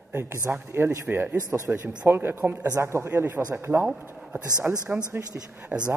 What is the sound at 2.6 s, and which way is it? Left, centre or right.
Speech, right.